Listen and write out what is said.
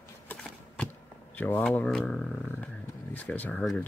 Joe Oliver. These guys are harder